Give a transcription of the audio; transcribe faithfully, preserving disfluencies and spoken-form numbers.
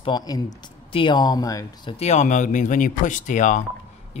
In D R mode. So D R mode means when you push D R, you